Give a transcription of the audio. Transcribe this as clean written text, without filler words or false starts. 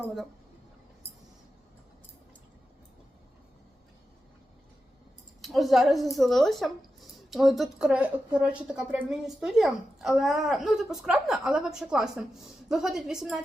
Ось зараз заселилася. Тут, коротше, така прям міні-студія, але, ну, типу, скромна, але взагалі класно. Виходить 18.